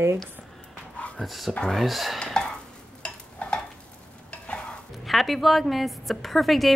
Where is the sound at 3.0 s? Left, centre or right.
Left.